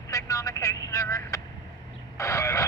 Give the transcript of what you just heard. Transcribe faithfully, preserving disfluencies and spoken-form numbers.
Signal indication over. Five.